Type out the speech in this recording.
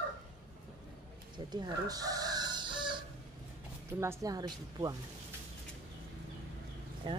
Jadi harus tunasnya harus dibuang. Ya.